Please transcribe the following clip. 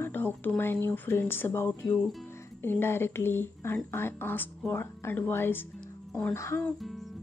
Talk to my new friends about you indirectly and I ask for advice on how.